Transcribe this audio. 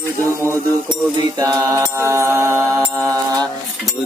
মধু কবিতা।